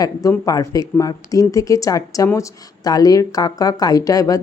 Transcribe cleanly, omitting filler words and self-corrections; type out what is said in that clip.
একদম পারফেক্ট মাপ। 3 থেকে 4 চামচ তালের কাইটা এবার।